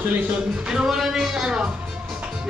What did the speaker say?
Solution. Kinuha na ni ano.